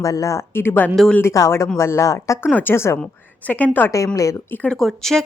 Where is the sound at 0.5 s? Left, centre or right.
Left.